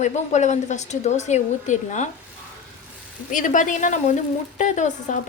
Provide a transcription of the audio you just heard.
எப்பவும் போல் வந்து ஃபஸ்ட்டு தோசையை ஊற்றிடலாம். இது பார்த்திங்கன்னா நம்ம வந்து முட்டை தோசை சாப்பிட்ற.